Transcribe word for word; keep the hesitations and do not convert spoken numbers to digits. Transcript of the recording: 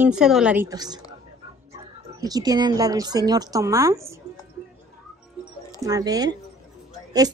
quince dolaritos. Aquí tienen la del señor Tomás. A ver.